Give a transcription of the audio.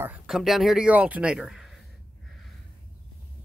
Come down here to your alternator.